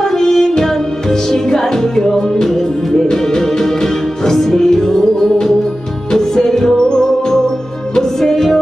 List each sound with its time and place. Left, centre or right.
0.0 s music: centre
8.2 s music: centre